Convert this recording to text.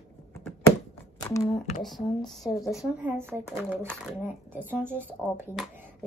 This one. So this one has like a little spoon in it. This one's just all pink.